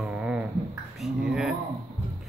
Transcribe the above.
No, pie.